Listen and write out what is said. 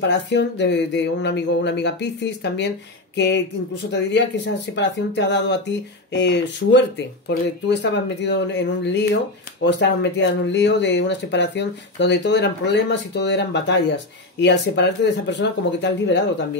Separación de un amigo o una amiga Piscis también, que incluso te diría que esa separación te ha dado a ti suerte, porque tú estabas metido en un lío o estabas metida en un lío de una separación donde todo eran problemas y todo eran batallas, y al separarte de esa persona como que te has liberado también.